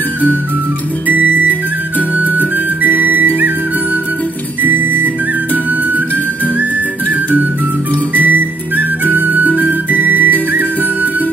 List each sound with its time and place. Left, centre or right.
1.0 s music: right
4.6 s music: right
8.1 s music: right